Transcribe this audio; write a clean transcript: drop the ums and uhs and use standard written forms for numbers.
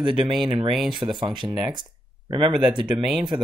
The domain and range for the function next. Remember that the domain for the